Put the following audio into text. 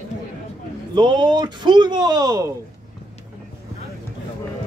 Lord Fulvo!